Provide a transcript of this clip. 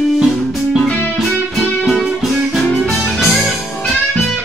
(no speech)